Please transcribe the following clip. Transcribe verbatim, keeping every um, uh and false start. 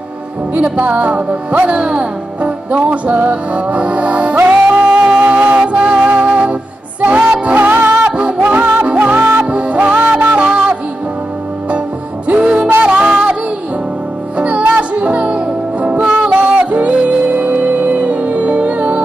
Une part de bonheur dont je connais la cause. C'est toi pour moi, moi pour toi dans la vie. Tu me l'as dit, l'as juré pour la vie.